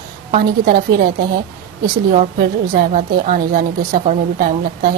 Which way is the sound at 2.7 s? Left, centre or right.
Right.